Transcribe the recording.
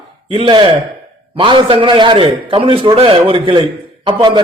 இல்ல மாதர் சங்கம்னா யாரு? கம்யூனிஸ்டோட ஒரு கிளை. அப்ப அந்த